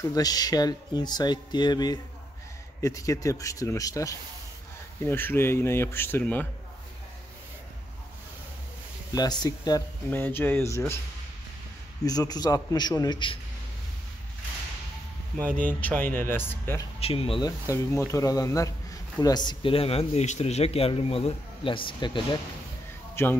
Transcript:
Şurada Shell Inside diye bir etiket yapıştırmışlar. Yine şuraya yine yapıştırma. Lastikler MC yazıyor. 130 60 13. Made in China lastikler. Çin malı. Tabi bu motor alanlar bu lastikleri hemen değiştirecek. Yerli malı lastik takacak. Can.